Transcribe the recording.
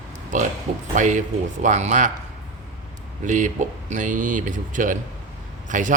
เปิดปุ๊บไฟโหสว่างมาก รีปุ๊บนี่เป็นฉุกเฉิน ใครชอบ